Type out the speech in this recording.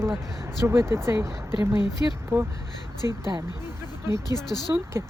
Зробити цей прямий ефір по цій темі. Які стосунки